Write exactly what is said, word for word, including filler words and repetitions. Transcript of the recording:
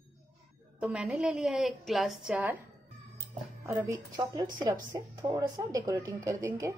तो मैंने ले लिया है एक ग्लास जार और अभी चॉकलेट सिरप से थोड़ा सा डेकोरेटिंग कर देंगे।